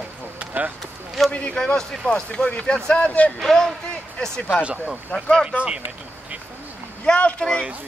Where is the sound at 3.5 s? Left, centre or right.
Centre.